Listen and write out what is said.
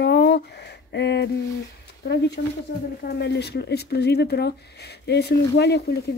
Però diciamo che sono delle caramelle esplosive, però sono uguali a quelle che